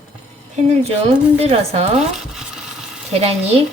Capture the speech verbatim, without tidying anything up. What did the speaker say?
팬을 좀 흔들어서 계란이